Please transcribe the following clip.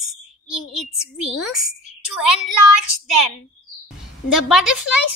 In its wings to enlarge them. The butterflies